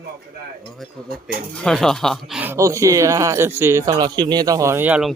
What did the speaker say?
โอ้ยพูดไม่เป็น โอเคนะฮะ FC สำหรับคลิปนี้ต้องขออนุญาตลง